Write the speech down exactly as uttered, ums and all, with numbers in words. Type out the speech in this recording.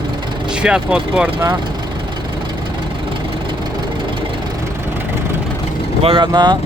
Światłoodporna. Uwaga na